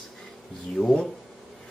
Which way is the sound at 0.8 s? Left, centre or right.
Centre.